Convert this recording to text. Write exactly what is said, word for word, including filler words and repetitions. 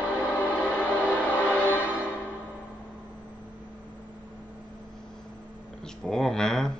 It's four, man.